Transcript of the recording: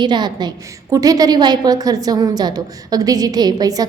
राहत नाही. कुठेतरी वायफळ खर्च होऊन जातो. अगदी जिथे पैसा.